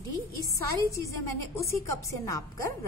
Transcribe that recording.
ये सारी चीजें मैंने उसी कप से नाप कर।